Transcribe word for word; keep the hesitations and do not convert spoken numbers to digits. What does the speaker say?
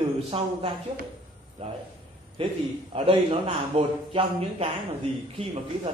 Từ sau ra trước. Đấy. Thế thì ở đây nó là một trong những cái mà gì khi mà kỹ thuật.